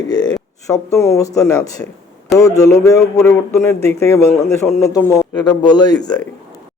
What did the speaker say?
সপ্তম অবস্থানে আছে। তো জলবায়ু পরিবর্তনের দিক থেকে বাংলাদেশ অন্যতম, এটা বলাই যায়।